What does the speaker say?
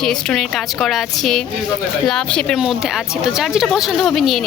স্টোনের কাজ করা আছে, লাভ শেপের মধ্যে আছে। তো যার যেটা পছন্দ হবে নিয়ে।